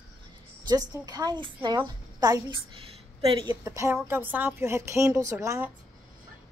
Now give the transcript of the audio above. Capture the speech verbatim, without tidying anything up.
Just in case now, babies, that if the power goes off, you'll have candles or lights.